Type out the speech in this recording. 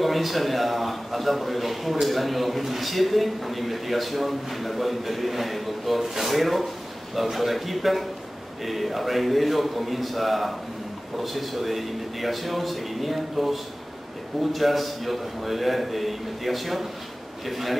Comienza allá por el octubre del año 2017, una investigación en la cual interviene el doctor Ferrero, la doctora Kipper. A raíz de ello comienza un proceso de investigación, seguimientos, escuchas y otras modalidades de investigación que finaliza.